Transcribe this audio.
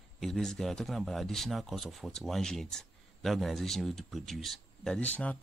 Is basically we're talking about additional cost of what 1 unit the organization will to produce. The additional